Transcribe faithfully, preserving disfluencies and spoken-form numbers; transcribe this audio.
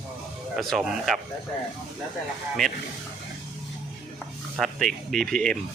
ผสมกับ เม็ด พลาสติก ดี พี เอ็ม.